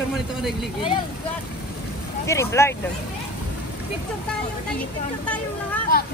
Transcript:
Diri, blurred. Picture tayo, dali, picture tayo lahat.